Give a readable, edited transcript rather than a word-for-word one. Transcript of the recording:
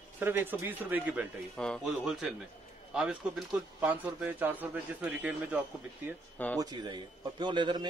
सिर्फ 120 रुपए की बेल्ट है ये। हाँ। होलसेल में आप इसको बिल्कुल 500 रुपए, 400 रुपए जिसमें रिटेल में जो आपको बिकती है। हाँ। वो चीज है ये। और प्योर लेदर में।